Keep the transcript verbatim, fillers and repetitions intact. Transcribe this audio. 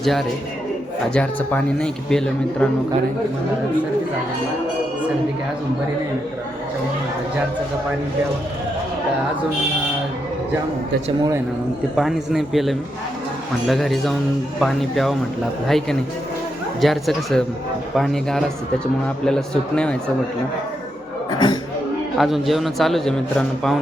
जार आहे, जारचं पाणी नाही की पेलं मित्रांनो, कारण की मला सर्दी झालेली आहे. सर्दी काय अजून बरी नाही मित्रांनो, त्याच्यामुळे म्हटलं जारचं जर पाणी प्यावं तर अजून अं, जाम होईल. त्याच्यामुळे ना मग ते पाणीच नाही पेलं मी. म्हटलं घरी जाऊन पाणी प्यावं म्हटलं आपलं, आहे का नाही. जारचं कसं पाणी गार असतं, त्याच्यामुळं आपल्याला सूट नाही व्हायचं म्हटलं. अजून जेवण चालूच आहे मित्रांनो, पाहून.